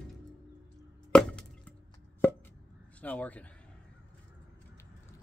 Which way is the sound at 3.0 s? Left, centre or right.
Centre.